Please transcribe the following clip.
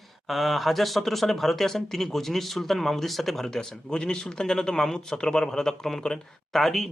1017 সালে ভারতে আসেন। তিনি গজনির সুলতান মাহমুদের সাথে ভারতে আসেন। গজনির সুলতান জানো তো মাহমুদ 17 বার ভারত আক্রমণ করেন, তারই